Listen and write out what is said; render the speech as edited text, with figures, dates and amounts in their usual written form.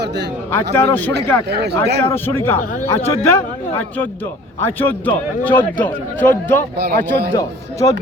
আর 1300 টাকা, আর 1300 টাকা, আর 14, আর 14, আর 14, 14, 14, আর 14, 14।